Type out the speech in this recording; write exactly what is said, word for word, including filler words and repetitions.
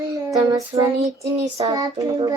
తమ స్వనీతిని స్థాపింప.